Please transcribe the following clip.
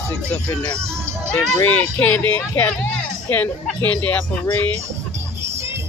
Six up in there. That red candy apple red.